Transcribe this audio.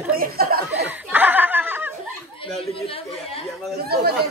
Naligit kaya. Gusto mo.